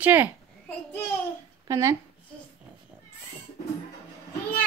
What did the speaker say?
Chair. Come on then.